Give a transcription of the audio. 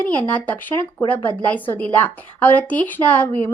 ತಕ್ಷಣಕ್ಕೂ ಕೂಡ ಬದಲಾಯಿಸೋದಿಲ್ಲ. ಅವರ ತೀಕ್ಷ್ಣ.